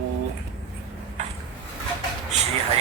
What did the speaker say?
Shri Hari.